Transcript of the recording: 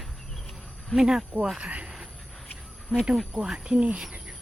ไม่น่ากลัวค่ะ ไม่ต้องกลัวที่นี่